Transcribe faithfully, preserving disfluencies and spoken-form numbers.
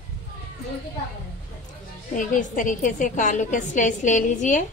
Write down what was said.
देखिए इस तरीके से आलू के स्लाइस ले लीजिए।